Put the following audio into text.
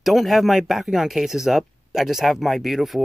Don't have my Bakugan cases up. I just have my beautiful